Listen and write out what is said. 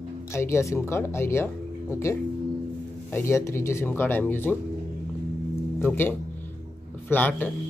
Idea SIM card, Idea. Okay, Idea 3G SIM card I am using. Okay, flat.